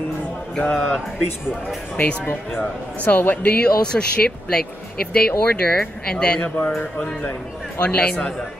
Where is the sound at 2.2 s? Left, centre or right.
Left.